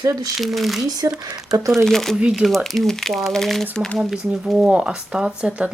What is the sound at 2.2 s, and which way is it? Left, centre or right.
Speech, centre.